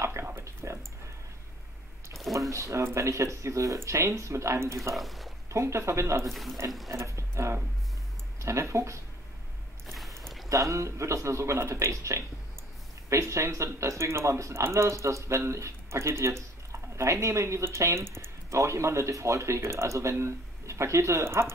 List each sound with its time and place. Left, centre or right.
0.0 s a sound: right
2.5 s speech: right
4.9 s speech: centre
5.5 s speech: right
6.9 s a sound: right
8.4 s speech: right
10.5 s speech: right